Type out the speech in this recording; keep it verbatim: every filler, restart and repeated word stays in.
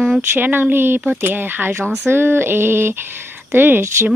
Chế năng li bố tiền hải rong sư ê tới chỉ.